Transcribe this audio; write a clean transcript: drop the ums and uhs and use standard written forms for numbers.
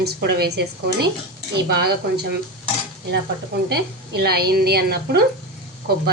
కూడా వేసేసుకొని ఈ బాగా కొంచెం ఇలా పట్టుకుంటే ఇలా అయింది అన్నప్పుడు కొబ్బరి.